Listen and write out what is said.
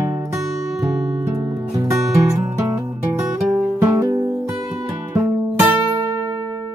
(no speech)